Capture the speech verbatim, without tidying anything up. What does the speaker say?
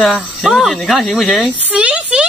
啊，行不行？你看行不行？行行。